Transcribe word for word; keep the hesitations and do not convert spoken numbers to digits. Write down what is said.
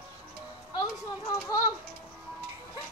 I always want Hong Kong.